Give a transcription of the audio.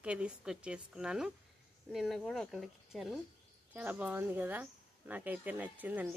తీసుకొచ్చేసుకున్నాను. నిన్న కూడా ఒకరికి ఇచ్చాను. చాలా బాగుంది కదా, నాకైతే నచ్చిందండి.